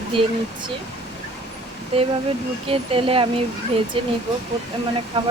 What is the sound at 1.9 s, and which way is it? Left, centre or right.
Speech, centre.